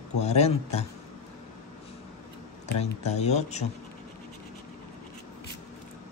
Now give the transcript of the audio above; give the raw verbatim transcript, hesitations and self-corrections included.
Cuarenta, treinta y ocho.